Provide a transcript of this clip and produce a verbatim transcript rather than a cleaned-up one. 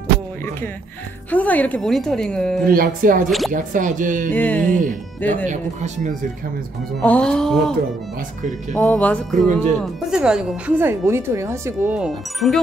또 이렇게 항상 이렇게 모니터링을. 우리 약세 아재, 약사 아재님이 예. 약, 약국 하시면서 이렇게 하면서 방송하는 아. 고맙더라고. 마스크 이렇게. 어, 마스크. 그리고 이제 컨셉이 아니고 항상 모니터링 하시고 존경.